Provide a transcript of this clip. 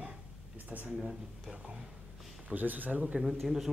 Está sangrando. ¿Pero cómo? Pues eso es algo que no entiendo. Es